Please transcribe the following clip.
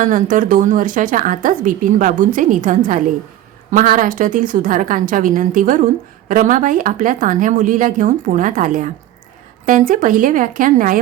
नंतर 2 वर्षाच्या आतच बिपिन बाबूंचे निधन झाले. महाराष्ट्रातील सुधारकांच्या विनंतीवरून रमाबाई आपल्या तान्ह्या मुलीला घेऊन पुण्यात आल्या. त्यांचे पहिले व्याख्यान न्याय.